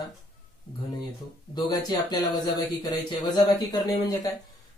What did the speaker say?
घन येतो. दोघांची आपल्याला वजाबाकी करायची आहे. वजाबाकी करणे म्हणजे काय?